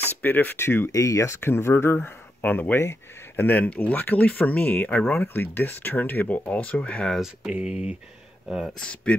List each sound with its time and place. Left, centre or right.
0.2 s speech: left
0.9 s speech: left
1.4 s speech: left
2.4 s speech: left
7.4 s speech: centre
8.7 s speech: centre